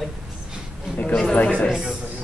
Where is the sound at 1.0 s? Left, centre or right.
Left.